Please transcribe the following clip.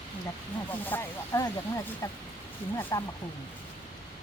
อยากเมื่อกินกับ เออ อยากเมื่อกินกับ สิเมื่อตำบักหุ่ง